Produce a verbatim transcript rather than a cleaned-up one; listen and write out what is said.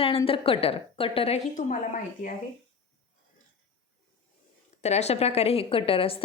त्यानंतर कटर, कटरही तुम्हाला माहिती आहे. तर अशा प्रकारे हे कटर असतं.